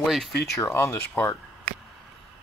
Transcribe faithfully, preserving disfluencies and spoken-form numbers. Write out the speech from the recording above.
Way feature on this part.